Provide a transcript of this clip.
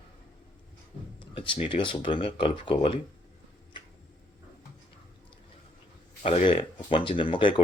మంచి నీట్గా శుభ్రంగా కలుపుకోవాలి. అలాగే ఒక మంచి నిమ్మకాయ.